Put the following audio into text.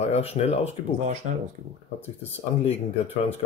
War er schnell ausgebucht? War schnell ausgebucht. Hat sich das Anlegen der Turns